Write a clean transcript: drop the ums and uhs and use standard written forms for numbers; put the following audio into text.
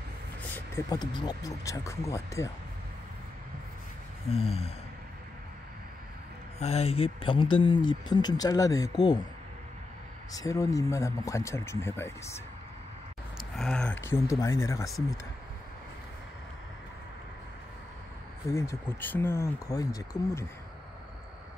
대파도 무럭무럭 잘 큰 것 같아요. 아, 이게 병든 잎은 좀 잘라내고 새로운 잎만 한번 관찰을 좀 해봐야겠어요. 아, 기온도 많이 내려갔습니다. 여기 이제 고추는 거의 이제 끝물이네요.